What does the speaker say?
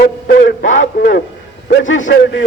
90 ভাগ লোক বেশি শ্রেণী।